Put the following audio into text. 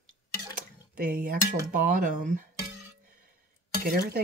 The actual bottom, get everything.